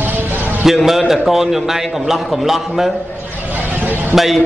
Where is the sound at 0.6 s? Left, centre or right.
Centre.